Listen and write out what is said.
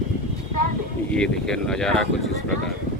ये देखिए नज़ारा कुछ इस प्रकार।